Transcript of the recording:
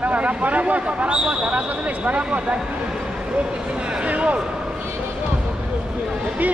Давай, поработай, поработай, разозлись, поработай.